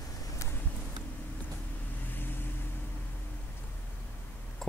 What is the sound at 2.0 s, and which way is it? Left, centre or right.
Vehicle, left.